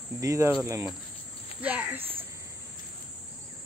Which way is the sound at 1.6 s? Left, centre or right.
Right.